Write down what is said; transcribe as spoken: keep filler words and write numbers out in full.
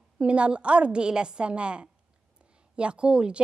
من الأرض إلى السماء. يقول.